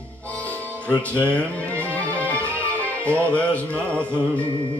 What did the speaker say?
Pretend, for there's nothing.